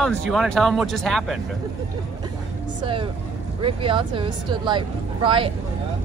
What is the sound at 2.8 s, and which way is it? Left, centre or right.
Speech, centre.